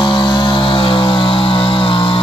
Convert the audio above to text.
(no speech)